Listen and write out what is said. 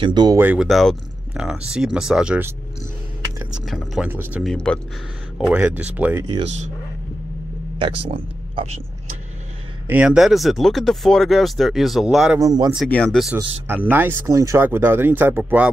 Can do away without seat massagers. That's kind of pointless to me, but overhead display is excellent option. And that is it. Look at the photographs. There is a lot of them. Once again, this is a nice clean truck without any type of problem.